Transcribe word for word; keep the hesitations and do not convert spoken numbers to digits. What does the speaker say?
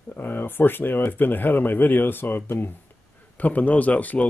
Uh, fortunately, I've been ahead of my videos, so I've been pumping those out slowly.